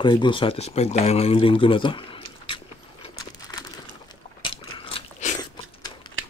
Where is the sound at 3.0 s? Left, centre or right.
Centre.